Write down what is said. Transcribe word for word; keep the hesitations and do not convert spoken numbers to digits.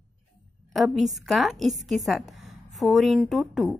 अब इसका इसके साथ four into two.